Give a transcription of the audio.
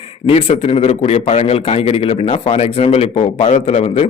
நீர் சத்து நிறைந்திருக்கக்கூடிய பழங்கள், காய்கறிகள் அப்படின்னா, ஃபார் எக்ஸாம்பிள் இப்போ பழத்தில் வந்து